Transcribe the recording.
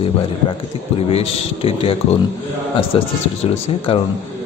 বাইরে প্রাকৃতিক পরিবেশ। ট্রেনটি এখন আস্তে আস্তে ছুটে চলেছে, কারণ।